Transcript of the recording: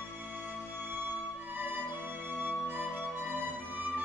(no speech)